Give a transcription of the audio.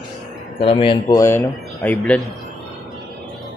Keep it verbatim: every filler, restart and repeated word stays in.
Karamihan po ay ano, high blood.